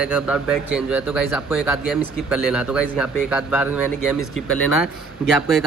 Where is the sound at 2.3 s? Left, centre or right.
Centre.